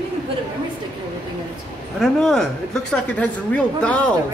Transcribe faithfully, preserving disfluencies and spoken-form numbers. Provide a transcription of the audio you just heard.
You can put a memory stick and everything in it. I don't know. It looks like it has a real dial.